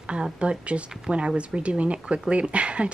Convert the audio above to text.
But just when I was redoing it quickly, I